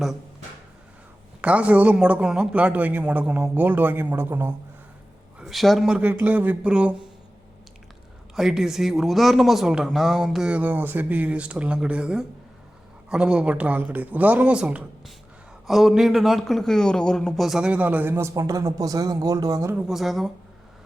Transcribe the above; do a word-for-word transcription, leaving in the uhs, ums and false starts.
காசு எதில் முடக்கணும்னா பிளாட் வாங்கி முடக்கணும், கோல்டு வாங்கி முடக்கணும். ஷேர் மார்க்கெட்டில் விப்ரோ, ஐடிசி ஒரு உதாரணமாக சொல்கிறேன். நான் வந்து ஏதோ செபி ரிஜிஸ்டர்லாம் கிடையாது, அனுபவப்பட்ட ஆள் கிடையாது. உதாரணமாக சொல்கிறேன். அது ஒரு நீண்ட நாட்களுக்கு ஒரு ஒரு முப்பது சதவீதம் அதில் இன்வெஸ்ட் பண்ணுறேன், முப்பது சதவீதம் கோல்டு வாங்குறேன், முப்பது சதவீதம்.